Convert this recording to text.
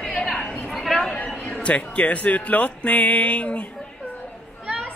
Täckesutlottning!